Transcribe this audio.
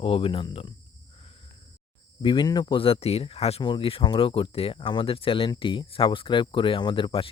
ও অভিনন্দন। বিভিন্ন প্রজাতির হাঁস মুরগি সংগ্রহ করতে আমাদের চ্যানেলটি সাবস্ক্রাইব করে আমাদের পাশে।